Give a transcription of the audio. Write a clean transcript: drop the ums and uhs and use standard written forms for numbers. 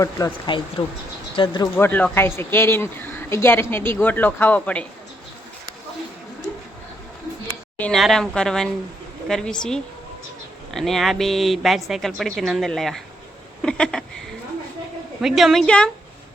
ગોટલો જ ખાય ધ્રુવ. જો ધ્રુવ ગોટલો ખાય છે. કેરીન અગિયારસને દી ગોટલો ખાવો પડે. એને આરામ કરવાની કરવી છે અને આ બે બહાર સાયકલ પડી હતી ને અંદર લાવ્યા. મૂકી દો, મૂકી દો આમ.